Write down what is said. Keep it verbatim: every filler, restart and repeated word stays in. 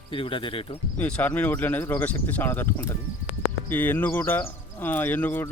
ఇది కూడా అదే రేటు. ఈ చార్మినార్ వడ్లు అనేది రోగశక్తి చాలా తట్టుకుంటుంది. ఈ ఎన్ను కూడా ఆ, ఎన్ను కూడా.